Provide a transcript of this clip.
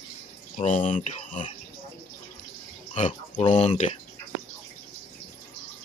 コローンって、はい。はい、コローンって。